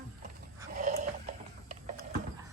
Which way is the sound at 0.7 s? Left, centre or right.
Right.